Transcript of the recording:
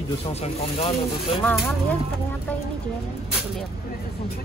250 grammes à peu près. Mahal ya ternyata ini jualan. Tuh lihat.